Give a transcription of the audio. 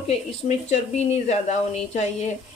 कि इसमें चर्बी नहीं ज़्यादा होनी चाहिए।